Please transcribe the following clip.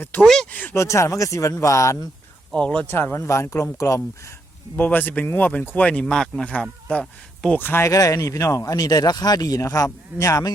ทุยรสชาติมันก็สิหวานๆออกรสชาติหวานๆกลมๆบ่ว่าสิเป็นงัวเป็นควายนี่มักนะครับแต่ปลูกขายก็ได้อันนี้พี่น้อง อันนี้ได้ราคาดีนะครับหญ้ามัน